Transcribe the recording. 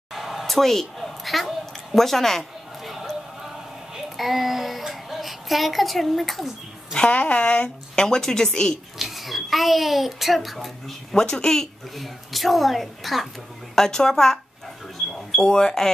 Tweet. Huh? What's your name? Can I turn my. Hey. And what you just eat? I ate chore pop. What you eat? Chore pop. A chore pop? Or a